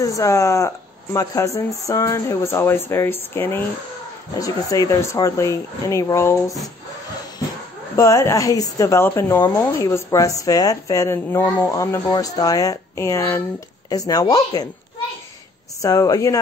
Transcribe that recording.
This is my cousin's son, who was always very skinny. As you can see, there's hardly any rolls. But he's developing normal. He was breastfed, fed a normal omnivorous diet, and is now walking. So, you know,